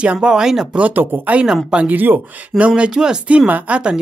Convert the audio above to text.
Ambao haina protocol, haina mpangilio. Na unajua stima hata ni.